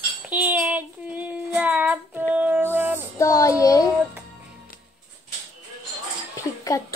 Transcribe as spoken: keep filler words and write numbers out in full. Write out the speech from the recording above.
Staryu. Pikachu.